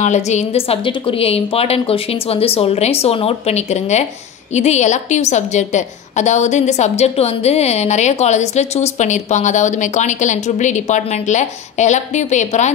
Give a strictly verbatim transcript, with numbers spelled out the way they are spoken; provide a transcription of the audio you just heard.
Technology இந்த சப்ஜெக்ட்டுக்குரிய important questions வந்து சொல்கிறேன். ஸோ நோட் பண்ணிக்கிறேங்க. இது எலக்டிவ் சப்ஜெக்ட். அதாவது இந்த சப்ஜெக்ட் வந்து நிறைய காலேஜஸில் சூஸ் பண்ணியிருப்பாங்க. அதாவது mechanical and triple டிபார்ட்மெண்ட்டில் எலக்டிவ் பேப்பராக.